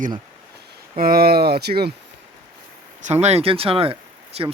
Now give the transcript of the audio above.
여기는. 지금 상당히 괜찮아요. 지금.